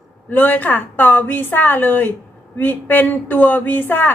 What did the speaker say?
เลยค่ะ ต่อวีซ่าเลยเป็นตัววีซ่า